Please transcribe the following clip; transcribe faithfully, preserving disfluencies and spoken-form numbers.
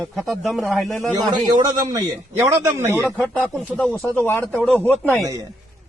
खतात दम राहिलेला नाही. एवढा एवढा दम नाहीये, एवढा दम नाहीये. एवढं खत टाकून सुद्धा ऊसाचं वाढ तेवढं होत नाही. नाहीये.